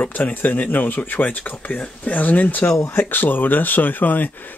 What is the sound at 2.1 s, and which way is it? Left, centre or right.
Speech, left.